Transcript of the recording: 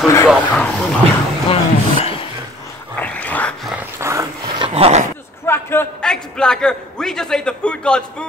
This is Cracker, ex-Blacker. We just ate the food god's food.